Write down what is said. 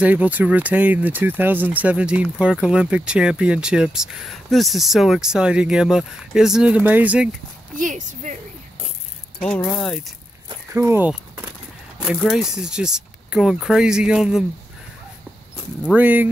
Able to retain the 2017 Parkalympic Championships. This is so exciting, Emma. Isn't it amazing? Yes, very. All right. Cool. And Grace is just going crazy on the ring.